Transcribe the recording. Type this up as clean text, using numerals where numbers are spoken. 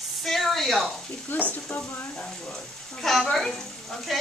Cereal. It goes to cupboard. Cupboard. Okay.